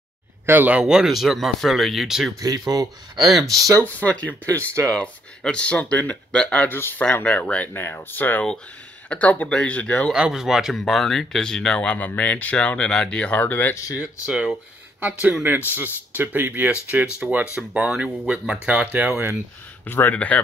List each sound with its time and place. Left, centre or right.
0.5 s speech: right
0.8 s speech: centre
2.4 s speech: right
3.4 s speech: right
3.8 s speech: left
4.6 s speech: right
4.9 s speech: centre
10.1 s speech: centre; by 13.7 s left
14.2 s speech: centre
15.0 s speech: right
18.5 s speech: right
19.8 s speech: left